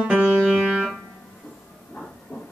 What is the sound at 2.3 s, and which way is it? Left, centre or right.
Heart murmur, centre.